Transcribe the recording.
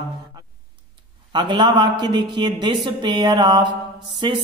अगला वाक्य देखिए, this pair of